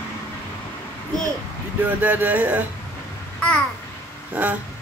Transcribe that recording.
You doing that here? Huh?